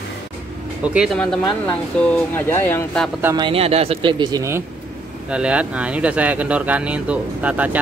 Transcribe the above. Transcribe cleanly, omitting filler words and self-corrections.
Oke teman-teman, langsung aja. Yang tahap pertama ini ada seklip di sini. Kita lihat. Nah, ini udah saya kendorkan nih untuk tata